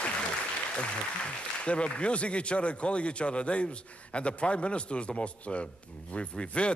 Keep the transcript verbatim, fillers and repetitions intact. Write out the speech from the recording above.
They're abusing each other, calling each other names, and the prime minister is the most uh, revered.